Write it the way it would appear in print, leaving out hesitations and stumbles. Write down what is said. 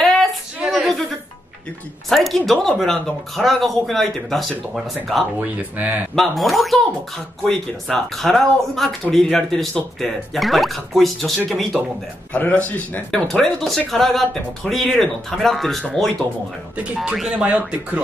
す。ゆき。最近どのブランドもカラーが豊富なアイテム出してると思いませんか？多いですね。まあモノトーンもかっこいいけどさ、カラーをうまく取り入れられてる人ってやっぱりかっこいいし、女子受けもいいと思うんだよ。春らしいしね。でもトレンドとしてカラーがあっても取り入れるのをためらってる人も多いと思うのよ。で結局ね、迷って黒。